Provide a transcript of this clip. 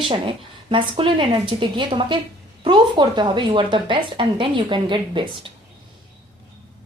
Masculine এনার্জিতে গিয়ে তোমাকে prove করতে হবে you are the best and then you can get best.